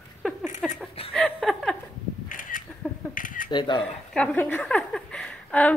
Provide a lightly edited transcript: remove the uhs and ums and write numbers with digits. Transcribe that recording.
ได้ต่อ ขอบคุณค่ะ